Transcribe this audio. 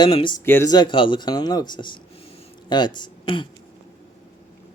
Sevmemiz gerizekalı kanalına bakacağız. Evet.